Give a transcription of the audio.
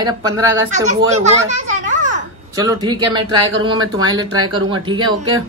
15 अगस्त वो है, वो है। चलो ठीक है, मैं ट्राई करूंगा, मैं तुम्हारे लिए ट्राई करूंगा, ठीक है, ओके।